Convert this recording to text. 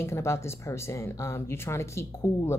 Thinking about this person. You're trying to keep cool.